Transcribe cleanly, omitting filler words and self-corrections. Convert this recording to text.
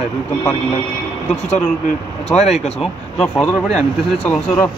एकदम पार्किङलाई एकदम सुचारू रूपले चलाइरहेका छौँ र फर्दर पनि हामी त्यसरी चलाउँछौँ। र।